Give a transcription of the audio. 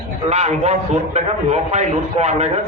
ล่างบอสุดนะครับ หัวไฟหลุดก่อนนะครับ